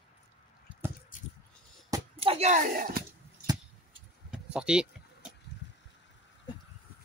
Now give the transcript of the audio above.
Ta gueule! Sorti.